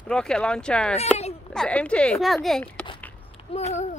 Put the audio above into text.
Rocket launcher. Is it empty? Not good.